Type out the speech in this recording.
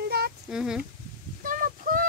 That.